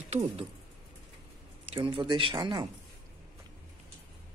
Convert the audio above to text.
Tudo. Que eu não vou deixar, não.